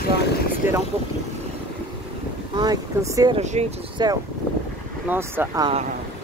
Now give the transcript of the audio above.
Tem que esperar um pouquinho. Ai, que canseira, gente do céu. Nossa, a...